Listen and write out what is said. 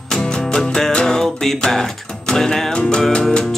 But they'll be back when Amber.